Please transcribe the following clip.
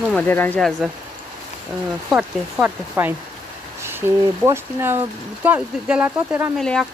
Nu mă deranjează. Foarte, foarte fain. Și boștină, de la toate ramele ia.